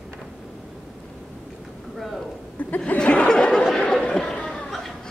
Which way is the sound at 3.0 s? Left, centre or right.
Left.